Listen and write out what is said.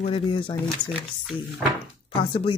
What it is I need to see. Possibly